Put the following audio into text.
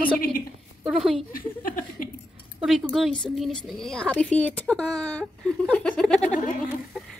Masakit. Aray. Aray ko guys, ang linis na niya. Happy feet.